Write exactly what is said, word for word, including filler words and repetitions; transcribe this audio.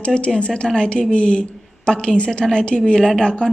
เจ้อเจียงแซทเทลไลท์ทีวี ปักกิ่งแซทเทลไลท์ทีวี และดราก้อน